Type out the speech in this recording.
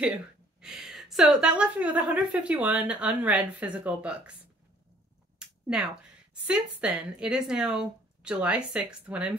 So that left me with 151 unread physical books. Now, since then, it is now July 6th when I'm